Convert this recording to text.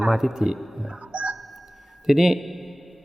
มาทิฏฐิ ทีนี้